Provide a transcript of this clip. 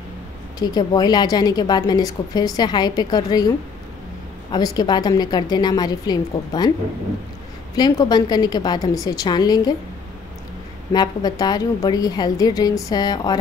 ठीक है, बॉईल आ जाने के बाद मैंने इसको फिर से हाई पे कर रही हूँ। अब इसके बाद हमने कर देना हमारी फ्लेम को बंद। फ्लेम को बंद करने के बाद हम इसे छान लेंगे। मैं आपको बता रही हूँ बड़ी हेल्दी ड्रिंक्स है और।